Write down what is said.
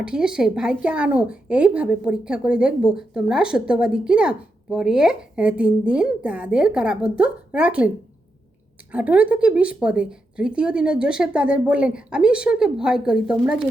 পাঠিয়ে সেই ভাইকে আনো, এইভাবে পরীক্ষা করে দেখব তোমরা সত্যবাদী কিনা। পরে 3 দিন তাদের কারাবদ্ধ রাখলেন। 18 থেকে 20 পদে তৃতীয় দিনে যোসেফ তাদের বললেন, আমি ঈশ্বরকে ভয় করি, তোমরা।